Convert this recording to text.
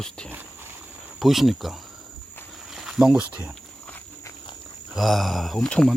망고스틴 보이십니까? 망고스틴. 아, 엄청 많.